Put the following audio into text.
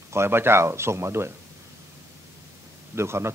ขอให้พระเจ้าทรงมาด้วย ด้วยความนับ